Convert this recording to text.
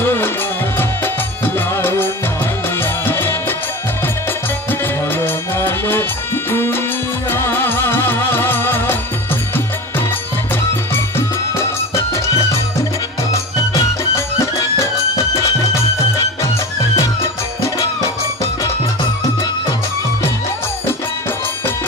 লাউ মালিয়া ঝলমল দুনিয়া।